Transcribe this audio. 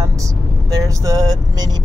there's the mini